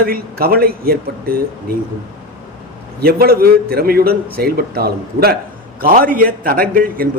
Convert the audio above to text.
கவலை ஏற்பட்டு நீங்கும். எவ்வளவு திறமையுடன் செயல்பட்டாலும் கூட காரிய தடங்கள் என்பது.